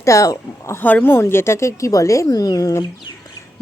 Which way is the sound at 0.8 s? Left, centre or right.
Left.